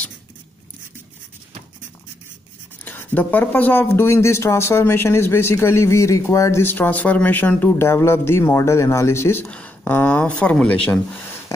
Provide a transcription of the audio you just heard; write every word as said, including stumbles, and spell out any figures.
The purpose of doing this transformation is basically we require this transformation to develop the modal analysis uh, formulation.